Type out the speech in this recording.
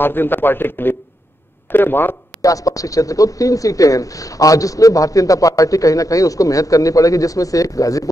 Bharatiya Janata party के लिए। वहां आसपास के क्षेत्र को 3 सीटें हैं जिसमें भारतीय जनता पार्टी कहीं ना कहीं उसको मेहनत करनी पड़ेगी, जिसमें से एक गाजीपुर।